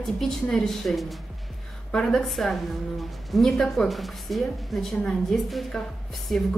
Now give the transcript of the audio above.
Типичное решение. Парадоксально, но не такой, как все, начинает действовать как все в